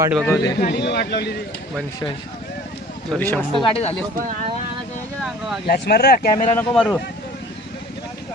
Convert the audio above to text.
वाट बघवते. वंश, सॉरी, शंभू. गाडी झाली. फ्लॅश मार रे, कॅमेरा नको मारू.